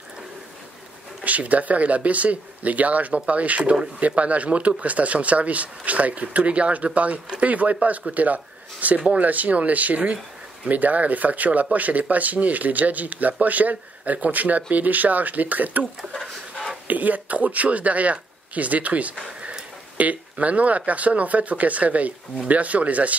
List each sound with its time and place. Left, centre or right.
1.2 s speech: right
16.1 s a sound: centre
16.8 s speech: right